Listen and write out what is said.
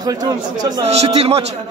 تونس ان شاء الله. شتي الماتش؟